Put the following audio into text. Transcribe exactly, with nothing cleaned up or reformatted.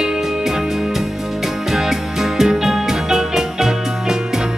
(no speech)